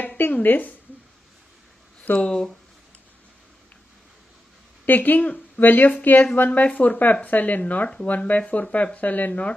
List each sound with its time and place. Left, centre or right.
0.2 s speech: left
2.1 s speech: centre
4.8 s speech: left
6.6 s speech: left